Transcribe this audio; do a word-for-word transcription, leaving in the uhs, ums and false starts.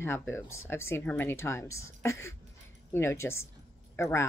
have boobs. I've seen her many times, you know, just around.